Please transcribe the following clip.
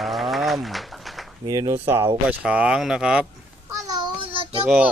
น้ำมีไดโนเสาร์กับช้างนะครับ พ่อเรา แล้วก็